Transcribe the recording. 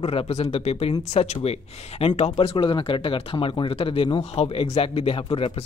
Represent the paper in such way, and ಟಾಪರ್ಸ್ಗಳು ಅದನ್ನು ಕರೆಕ್ಟಾಗಿ ಅರ್ಥ ಮಾಡ್ಕೊಂಡಿರ್ತಾರೆ. They know how exactly they have to represent.